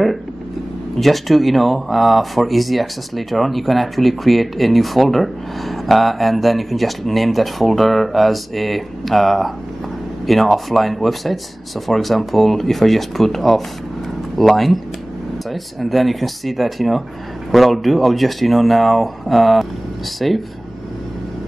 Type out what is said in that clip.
Just to, for easy access later on, you can actually create a new folder, and then you can just name that folder as a offline websites. So for example, if I just put offline sites, and then you can see that what I'll do, I'll just now save.